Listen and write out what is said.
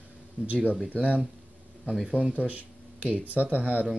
Gigabit LAN, ami fontos, két SATA 3.